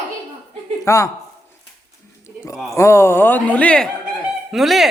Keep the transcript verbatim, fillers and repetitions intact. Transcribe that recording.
ಹಾಂ, ಓ ನುಲಿ ನುಲಿ.